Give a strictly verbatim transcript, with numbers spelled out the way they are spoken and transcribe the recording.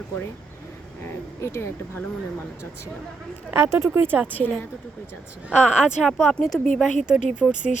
করে, এটাই একটা ভালো মনের মানুষ চাচ্ছিলাম। এতটুকুই চাচ্ছিলেন? হ্যাঁ, এতটুকুই চাচ্ছিলাম। আ- আচ্ছা আপু, আপনি তো বিবাহিত, ডিভোর্সি।